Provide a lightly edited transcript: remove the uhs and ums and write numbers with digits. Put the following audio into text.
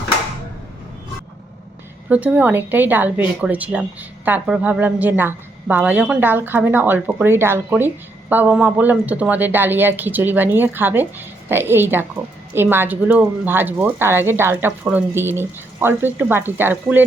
প্রথমে অনেকটাই ডাল বের করেছিলাম, তারপর ভাবলাম যে না, বাবা যখন ডাল খাবে না অল্প করেই ডাল করি। বাবা মা বললাম তো তোমাদের ডালিয়া খিচুড়ি বানিয়ে খাবে। তাই এই দেখো এই মাছগুলো ভাজবো, তার আগে ডালটা ফোড়ন দিয়ে নিই অল্প একটু বাটিতে। আর কুলের।